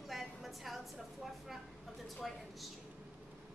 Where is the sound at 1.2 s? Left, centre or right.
Centre.